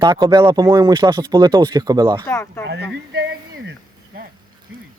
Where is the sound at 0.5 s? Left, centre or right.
Right.